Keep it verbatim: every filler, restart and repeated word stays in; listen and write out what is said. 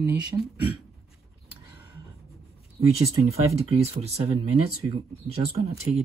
Which is twenty-five degrees forty-seven minutes. We're just gonna take it.